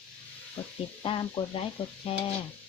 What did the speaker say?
กดติดตาม กดไลค์ กดแชร์